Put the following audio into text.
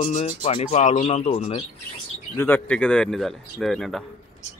ഒന്ന് പണി പാളുന്നാണ് തോന്നുന്നത്. ഇത് ഒറ്റയ്ക്ക് ഇത് വരുന്നതല്ലേ, ഇത് വരുന്നുണ്ടാ.